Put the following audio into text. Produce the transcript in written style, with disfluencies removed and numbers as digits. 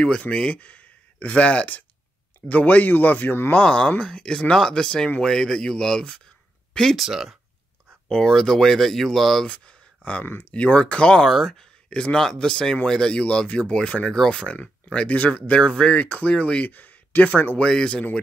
With me that the way you love your mom is not the same way that you love pizza, or the way that you love your car is not the same way that you love your boyfriend or girlfriend, right? They're very clearly different ways in which